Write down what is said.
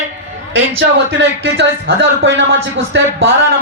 यांच्या वतीने 41,000 रुपये इनामाची कुस्ती आहे. 12.